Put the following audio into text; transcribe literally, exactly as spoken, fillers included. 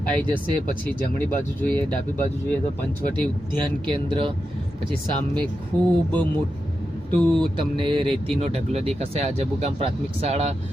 આવી જશે. પછી જમણી બાજુ જોઈએ, ડાબી બાજુ જોઈએ તો પંચવટી ઉદ્યાન કેન્દ્ર. પછી સામે ખૂબ મોટું તમને રેતીનો ઢગલો દેખાશે. આ જબુગામ પ્રાથમિક શાળા.